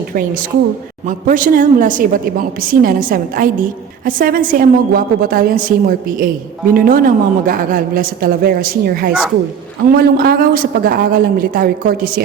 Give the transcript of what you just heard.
Training School, mga personnel mula sa iba't ibang opisina ng 7th ID at 7 CMO Guapo Battalion Seymour PA. Binuno ng mga mag-aaral mula sa Talavera Senior High School ang 8 araw sa pag-aaral ng Military Courtesy.